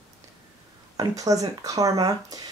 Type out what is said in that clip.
Unpleasant karma.